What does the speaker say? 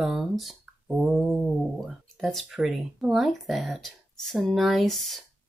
Bones. Oh, that's pretty. I like that. It's a nice